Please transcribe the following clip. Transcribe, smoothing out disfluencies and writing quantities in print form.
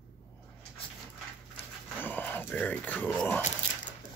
Very cool.